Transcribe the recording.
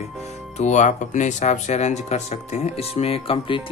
तो आप अपने हिसाब से अरेंज कर सकते हैं। इसमें कंप्लीटली।